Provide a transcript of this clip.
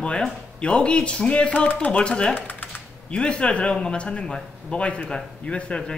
뭐예요? 여기 중에서 또 뭘 찾아요? USR 들어간 것만 찾는 거예요. 뭐가 있을까요? USR 들어간.